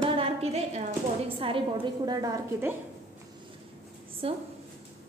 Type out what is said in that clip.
Dark ಇದೆ, body sari ಬಾರ್ಡ್ರಿ ಕೂಡ dark ಇದೆ. ಸೊ.